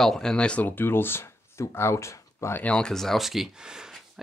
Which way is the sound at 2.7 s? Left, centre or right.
Centre.